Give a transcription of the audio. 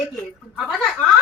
ভাবা যায়।